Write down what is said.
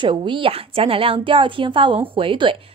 水无意啊！贾乃亮第二天发文回怼。